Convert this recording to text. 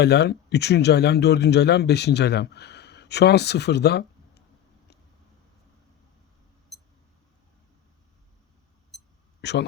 Alarm, üçüncü alarm, dördüncü alarm, beşinci alarm. Şu an sıfırda. Şu an.